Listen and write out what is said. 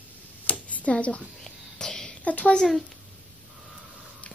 C'était adorable. La troisième.